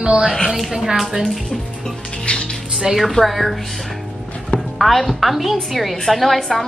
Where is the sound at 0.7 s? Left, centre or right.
Centre.